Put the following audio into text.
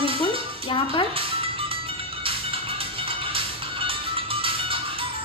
बिल्कुल यहाँ पर।